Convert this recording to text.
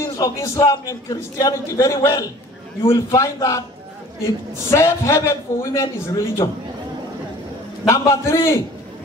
Of Islam and Christianity very well, you will find that it safe haven for women is religion. Number three,